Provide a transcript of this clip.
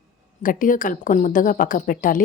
గట్టిగా కలుపుకొని ముద్దగా పక్కకు పెట్టాలి.